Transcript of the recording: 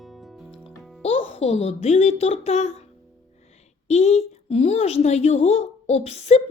Охолодили торта, і можна його обсипати.